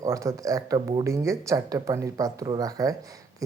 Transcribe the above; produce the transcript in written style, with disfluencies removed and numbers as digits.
অর্থাৎ একটা বোর্ডিংয়ে চারটে পানির পাত্র রাখায়।